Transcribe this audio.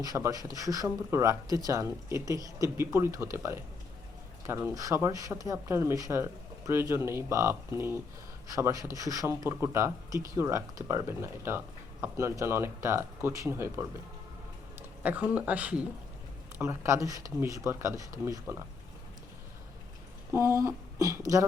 সবার সাথে সুসম্পর্ক রাখতে চান, এতে হিতে বিপরীত হতে পারে। কারণ সবার সাথে আপনার মেশার প্রয়োজন নেই বা আপনি সবার সাথে সুসম্পর্কটা টিকিয়েও রাখতে পারবেন না, এটা আপনার জন্য অনেকটা কঠিন হয়ে পড়বে। এখন আসি আমরা কাদের সাথে মিশবো আর কাদের সাথে মিশবো না। যারা